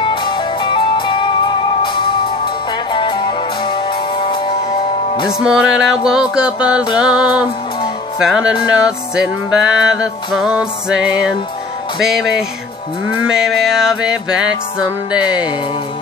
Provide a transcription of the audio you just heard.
This morning I woke up alone, found a note sitting by the phone saying, baby, maybe I'll be back someday.